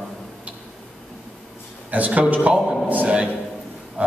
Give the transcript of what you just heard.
As Coach Coleman would say,